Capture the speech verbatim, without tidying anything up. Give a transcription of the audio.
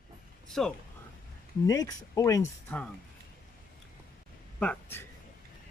So, next orange turn. But.